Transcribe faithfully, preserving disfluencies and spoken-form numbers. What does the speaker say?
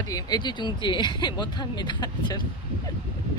애지중지 못합니다. 저는.